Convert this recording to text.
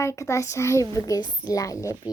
Arkadaşlar, bugün sizlerle.